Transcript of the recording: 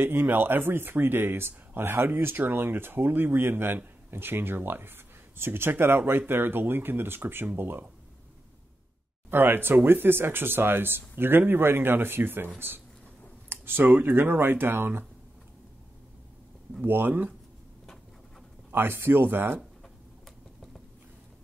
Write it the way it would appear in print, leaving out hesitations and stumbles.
Email every 3 days on how to use journaling to totally reinvent and change your life. So you can check that out right there, the link in the description below. All right, so with this exercise, you're going to be writing down a few things. So you're going to write down 1, I feel that.